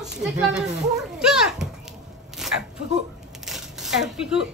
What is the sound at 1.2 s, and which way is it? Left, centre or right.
Children playing, centre.